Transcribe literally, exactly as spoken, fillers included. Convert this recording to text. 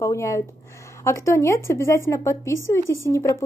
Выполняют. А кто нет, обязательно подписывайтесь и не пропускайте.